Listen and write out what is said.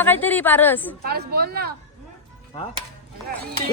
काहीतरी पारस. पारस बोल ना.